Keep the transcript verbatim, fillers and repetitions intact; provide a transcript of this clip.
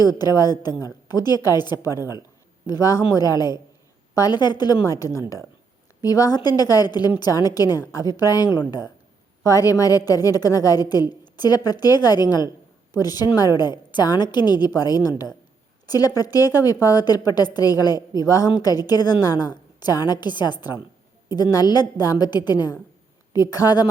ഉത്തരവാദിത്തങ്ങൾ, പുതിയ കാഴ്ചപ്പാടുകൾ. വിവാഹം ഒരാളെ പലതരത്തിലും മാറ്റുന്നുണ്ട്. വിവാഹത്തിന്റെ കാര്യത്തിലും ചാണക്യന് അഭിപ്രായങ്ങളുണ്ട്. ഭാര്യമാരെ തിരഞ്ഞെടുക്കുന്ന കാര്യത്തിൽ ചില പ്രത്യേക കാര്യങ്ങൾ പുരുഷന്മാരോട് ചാണക്യനീതി പറയുന്നുണ്ട്. ചില പ്രത്യേക വിഭാഗത്തിൽപ്പെട്ട സ്ത്രീകളെ വിവാഹം കഴിക്കരുതെന്നാണ് ചാണക്യശാസ്ത്രം. ഇത് നല്ല ദാമ്പത്യത്തിന് വിഘാതം.